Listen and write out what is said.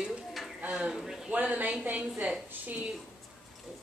One of the main things that she